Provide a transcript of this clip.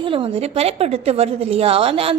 வந்துட்டு பிறப்பெடுத்து வருது இல்லையா? அந்த